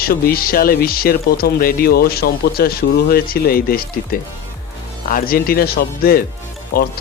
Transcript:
1920 সালে বিশ্বের প্রথম রেডিও সম্প্রচার শুরু হয়েছিল এই দেশটিতে। আর্জেন্টিনা শব্দের অর্থ।